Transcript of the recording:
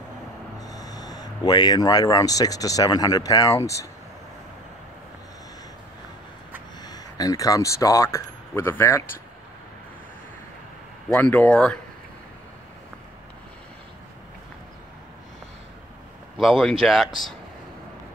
Weigh in right around 600 to 700 pounds. And comes stock with a vent, one door, leveling jacks.